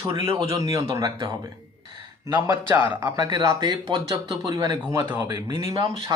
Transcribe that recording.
শরীরের ওজন নিয়ন্ত্রণ রাখতে হবে। নাম্বার 4, আপনাকে রাতে পর্যাপ্ত পরিমাণে ঘুমাতে হবে, মিনিমাম 7।